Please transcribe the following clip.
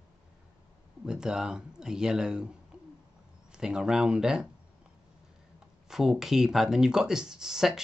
with a yellow thing around it. Full keypad. And then you've got this section.